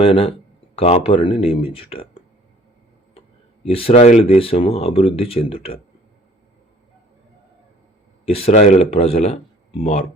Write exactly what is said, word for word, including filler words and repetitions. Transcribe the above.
కాపరిని నియమించుట, ఇస్రాయేల్ దేశము అభివృద్ధి చెందుట, ఇస్రాయేల్ ప్రజల మార్పు.